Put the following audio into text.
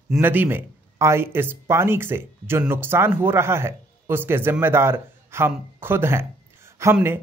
नदी में आई इस पानी से जो नुकसान हो रहा है उसके जिम्मेदार हम खुद हैं। हमने।